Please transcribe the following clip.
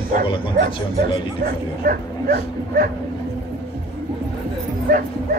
Un poco la condizione della linea inferiore.